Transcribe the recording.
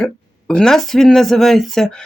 В нас він називається.